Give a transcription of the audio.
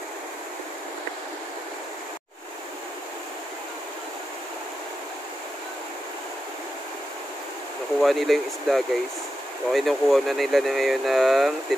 Nakuha nila yung isda guys. Okay, nakuha na nila na ngayon ng